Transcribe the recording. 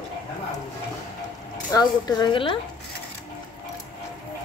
ଆଉ ଗୋଟେ ରହିଗଲା।